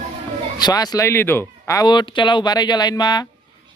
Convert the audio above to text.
શ્વાસ લઈ લીધો, આઉટ. ચલો, ઉભા રહી જાઓ લાઈનમાં.